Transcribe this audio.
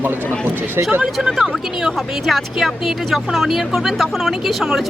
সমালোচনা করছে, সমালোচনা তো আমাকে নিয়েও হবে। যে আজকে আপনি এটা যখন অনিয়ার করবেন তখন অনেকেই সমালোচনা।